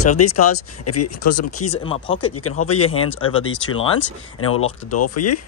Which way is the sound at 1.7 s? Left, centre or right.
Centre.